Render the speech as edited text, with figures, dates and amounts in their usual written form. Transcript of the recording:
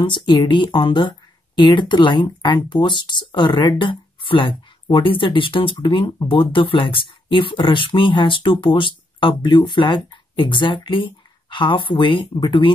AD on the 8th line and posts a red flag. What is the distance between both the flags? If Rashmi has to post a blue flag exactly halfway between